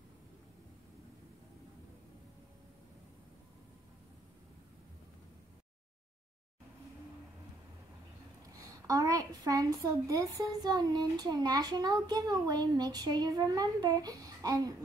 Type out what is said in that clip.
Alright friends, so this is an international giveaway. Make sure you remember and